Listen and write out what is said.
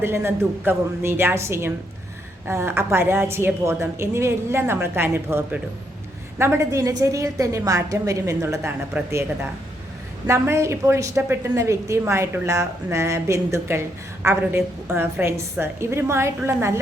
അതിൽ നിന്ന് ദുഃഖവും നിരാശയും പരാജയബോധം എന്നിവയെല്ലാം നമ്മൾക്ക് അനുഭവപ്പെടും. നമ്മുടെ ദിനചര്യയിൽ തന്നെ മാറ്റം വരുമെന്നുള്ളതാണ് പ്രത്യേകത. നമ്മൾ ഇപ്പോൾ ഇഷ്ടപ്പെടുന്ന വ്യക്തിയുമായിട്ടുള്ള ബന്ധുക്കൾ, അവരുടെ ഫ്രണ്ട്സ്, ഇവരുമായിട്ടുള്ള നല്ല